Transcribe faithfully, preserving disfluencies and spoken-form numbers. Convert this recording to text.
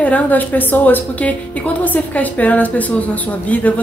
Esperando as pessoas, porque enquanto você ficar esperando as pessoas na sua vida,